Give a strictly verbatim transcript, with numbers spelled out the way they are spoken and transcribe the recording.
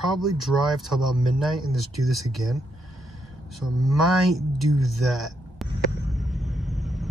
Probably drive till about midnight and just do this again. So I might do that.